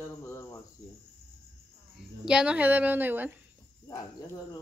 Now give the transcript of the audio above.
Ya no me duermo al 100. Ya no se duerme uno igual. Ya se duerme.